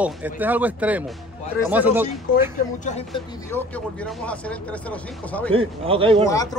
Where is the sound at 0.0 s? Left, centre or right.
Centre.